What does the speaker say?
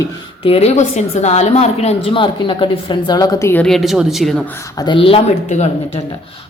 Theory questions 4 മാർക്കിനും 5 മാർക്കിനൊക്കെ ഡിഫറൻസുകളൊക്കെ theory ആയിട്ട് ചോദിച്ചിരുന്നു. അതെല്ലാം എടുത്തു കളഞ്ഞിട്ടുണ്ട്.